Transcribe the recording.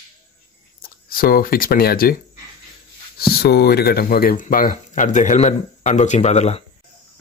So fix பண்ணியாச்சு. So இருக்கட்டும். Okay, வாங்க அடுத்து ஹெல்மெட் அன்பாக்சிங் பார்த்துடலாம்.